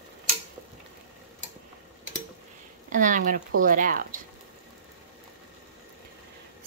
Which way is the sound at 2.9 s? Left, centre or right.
Right.